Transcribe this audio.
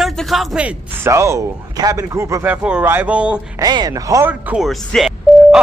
There's the cockpit. So, cabin crew prepare for arrival and hardcore set.